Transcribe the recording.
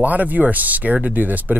A lot of you are scared to do this, but